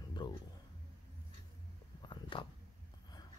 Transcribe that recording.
Bro. Mantap.